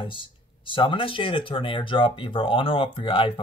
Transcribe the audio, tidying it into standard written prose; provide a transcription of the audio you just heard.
So I'm going to show you how to turn AirDrop either on or off for your iPhone.